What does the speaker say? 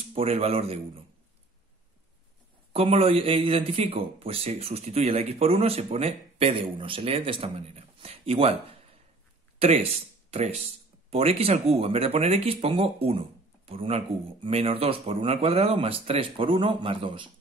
Por el valor de 1. ¿Cómo lo identifico? Pues se sustituye la x por 1, se pone p de 1, se lee de esta manera. Igual, 3, 3, por x al cubo, en vez de poner x pongo 1 por 1 al cubo, menos 2 por 1 al cuadrado, más 3 por 1, más 2.